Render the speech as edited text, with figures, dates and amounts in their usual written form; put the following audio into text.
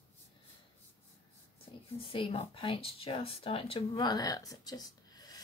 So you can see my paint's just starting to run out. So just